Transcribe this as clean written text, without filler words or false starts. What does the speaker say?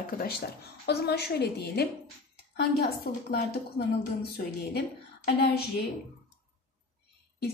Arkadaşlar. O zaman şöyle diyelim. Hangi hastalıklarda kullanıldığını söyleyelim. Alerji,